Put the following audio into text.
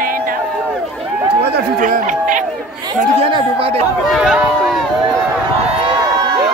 Tuwacha tu tuende. Na tukienda tupate.